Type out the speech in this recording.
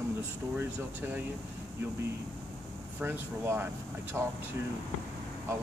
Some of the stories they'll tell you, you'll be friends for life. I talked to a